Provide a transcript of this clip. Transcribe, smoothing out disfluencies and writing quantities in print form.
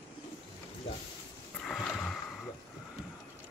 Indak.